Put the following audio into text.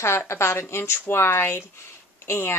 Cut about an inch wide and